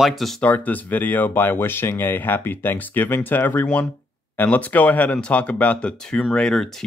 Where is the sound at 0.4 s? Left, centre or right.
Left.